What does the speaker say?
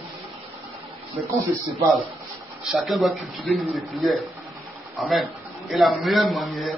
Mais quand on se sépare, chacun doit cultiver une vie de prière. Amen. Et la meilleure manière,